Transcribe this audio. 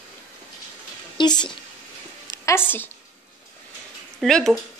Ici. Assis. Le beau.